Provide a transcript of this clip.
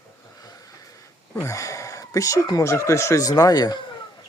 Ой, пишіть, може, хтось щось знає.